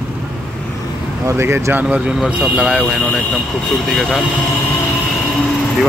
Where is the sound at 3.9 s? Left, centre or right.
Centre.